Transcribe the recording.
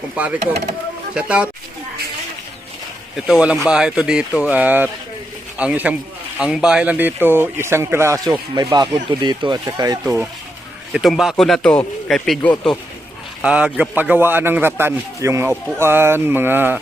Kumpare ko. Shout out. Ito, walang bahay to dito at ang bahay lang dito isang piraso, may bakod to dito at saka ito. Itong bakod na to kay Pigo to. Pagawaan ng ratan, yung mga upuan, mga